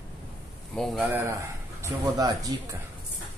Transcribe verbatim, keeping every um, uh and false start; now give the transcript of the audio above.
Bom, galera, aqui eu vou dar a dica.